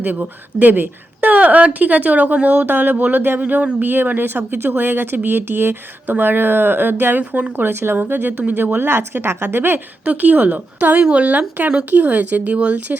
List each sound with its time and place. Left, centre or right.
0.0 s a woman's voice: right
2.6 s a woman's voice: right
3.8 s speech: right
7.2 s speech: right
7.6 s speech: right
10.0 s a woman's voice: right
11.0 s a woman's voice: right